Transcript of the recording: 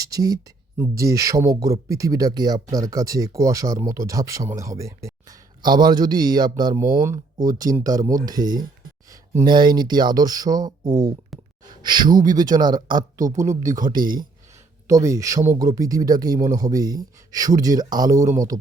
নিশ্চিত যে সমগ্র পৃথিবীটাকে আপনার কাছে কুয়াশার মতো ঝাপসা মনে হবে। আবার যদি আপনার মন ও চিন্তার মধ্যে ন্যায় নীতি, আদর্শ ও সুবিবেচনার আত্ম উপলব্ধি ঘটে, তবে সমগ্র পৃথিবীটাকেই মনে হবে সূর্যের আলোর মতো।